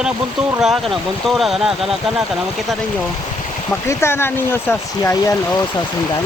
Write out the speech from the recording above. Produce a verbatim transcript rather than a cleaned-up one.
Kana buntura, kana buntura, kana kana kana kana makita ninyo. Makita na ninyo sa Siayan o sa Sindangan.